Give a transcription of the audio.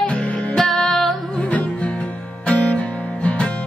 Though.